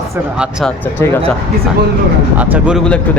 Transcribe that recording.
আচ্ছা আচ্ছা, ঠিক আছে। কিছু বলবো না। আচ্ছা, গরুগুলো একটু।